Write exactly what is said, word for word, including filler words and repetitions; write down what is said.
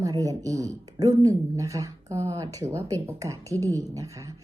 มาเรียนอีกรุ่นหนึ่งนะคะ ก็ถือว่าเป็นโอกาสที่ดีนะคะ